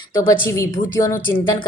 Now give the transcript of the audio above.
તો પછી વિભૂતિઓનું ચિંતન.